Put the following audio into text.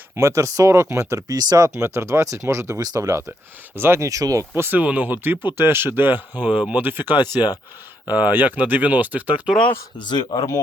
1,40 м, 1,50 м, 1,20 м можете виставляти. Задній чулок посиленого типу, теж іде модифікація, як на 90-х тракторах, з армованим.